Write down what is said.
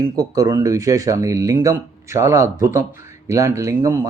ఇంకొక రెండు విశేషాలు. ఈ లింగం చాలా అద్భుతం. ఇలాంటి లింగం.